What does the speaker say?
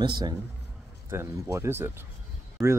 Missing, then what is it? Really?